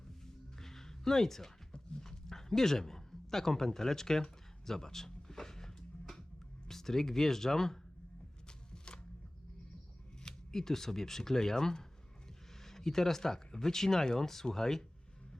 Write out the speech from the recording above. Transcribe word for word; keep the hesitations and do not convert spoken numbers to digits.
No i co? Bierzemy taką pęteleczkę. Zobacz. Pstryk, wjeżdżam. I tu sobie przyklejam. I teraz tak, wycinając, słuchaj,